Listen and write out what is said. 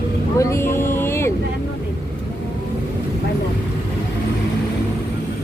Pauline! Ano.